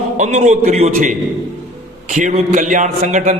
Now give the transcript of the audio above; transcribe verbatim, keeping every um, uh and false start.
અનુરોધ કર્યો છે. ખેડૂત કલ્યાણ સંગઠન.